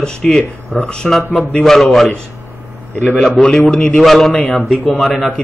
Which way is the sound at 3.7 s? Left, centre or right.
Centre.